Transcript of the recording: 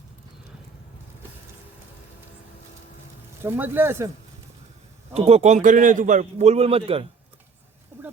ચમચ લે છે. તું કોઈ કોમ કર્યું નહીં, તું બોલ બોલ મત કર.